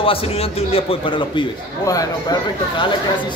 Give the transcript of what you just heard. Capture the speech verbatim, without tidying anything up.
Va a ser un antes y un después para los pibes. Bueno, perfecto, ojalá que así.